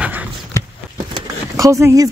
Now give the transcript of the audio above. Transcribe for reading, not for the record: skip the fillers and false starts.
Colson, he's